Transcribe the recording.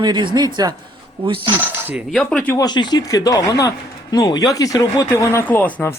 Різниця у сітці. Я проти вашої сітки, да, вона, ну, якість роботи вона класна.